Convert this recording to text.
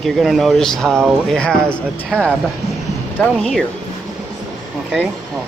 You're going to notice how it has a tab down here. Okay, well,